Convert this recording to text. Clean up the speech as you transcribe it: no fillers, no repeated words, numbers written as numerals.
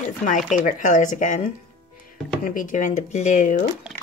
It's my favorite colors again. I'm going to be doing the blue.